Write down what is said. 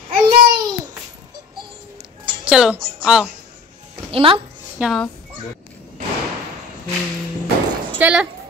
नहीं। चलो आओ इमाम यहाँ चलो।